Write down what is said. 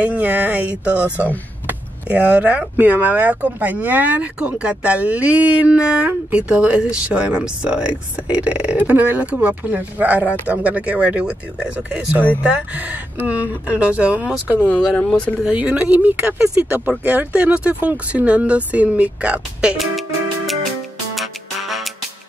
Y todo eso. Y ahora mi mamá va a acompañar con Catalina y todo ese show, and I'm so excited. Van a ver lo que me voy a poner a rato. I'm gonna get ready with you guys, okay? So ahorita nos vemos cuando hagamos el desayuno y mi cafecito, porque ahorita ya no estoy funcionando sin mi café.